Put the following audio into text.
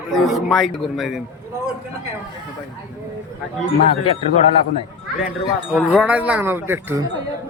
Mic करून नाही. माग ट्रॅक्टर जोडा लागू नाही. जोडायच लागणार ट्रॅक्टर.